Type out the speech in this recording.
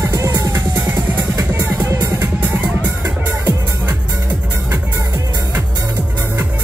(no speech)